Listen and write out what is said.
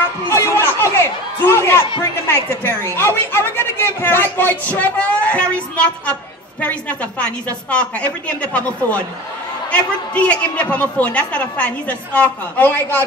Please Oh, you want, okay. Do not bring the mic to Perry. Are we gonna give Bad Boy Trevor? Perry's not a fan. He's a stalker. Every day I'm there on my phone. Every day I'm there on my phone. That's not a fan. He's a stalker. Oh my God.